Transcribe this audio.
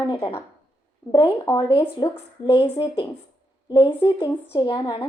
ഇടണം. Brain always looks lazy things. Lazy things ചെയ്യാനാണ്.